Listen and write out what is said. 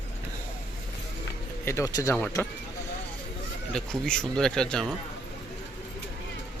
এটা হচ্ছে জামাটা, এটা খুবই সুন্দর একটা জামা।